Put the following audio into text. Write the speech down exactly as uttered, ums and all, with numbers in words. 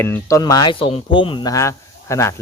เป็นต้นไม้ทรงพุ่มนะฮะขนาด